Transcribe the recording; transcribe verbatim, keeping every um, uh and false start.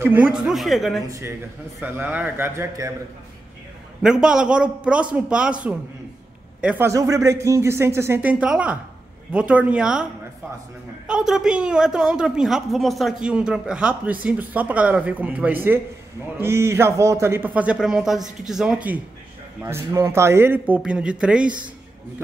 Que muitos não chegam, né? Não chega. Nossa, na largada já quebra. Nego Bala, agora o próximo passo hum. é fazer o virabrequim de cento e sessenta entrar lá. Vou tornear. Não é fácil, né, mano? É um trampinho, é um trampinho rápido. Vou mostrar aqui um trampinho rápido e simples, só pra galera ver como uhum. que vai ser. Morou. E já volta ali pra fazer a pré-montagem desse kitzão aqui. Mas... Desmontar ele, pôr o pino de três.